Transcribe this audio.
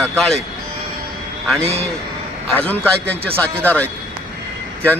काळे आणि अजून काही त्यांचे साथीदार आहेत.